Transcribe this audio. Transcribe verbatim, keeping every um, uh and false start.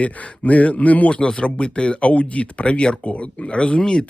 Не, не можна зробити аудит, перевірку, розумієте?